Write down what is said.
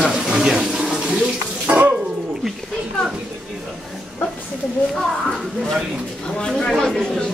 Где?